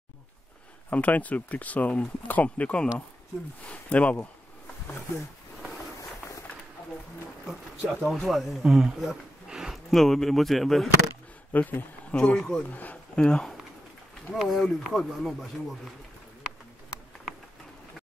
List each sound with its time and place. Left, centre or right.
0.8 s speech: left
7.9 s speech: centre
9.8 s speech: centre
11.5 s speech: left; by 12.6 s centre
12.6 s speech: left
13.1 s speech: centre
14.3 s speech: centre